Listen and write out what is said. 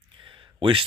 We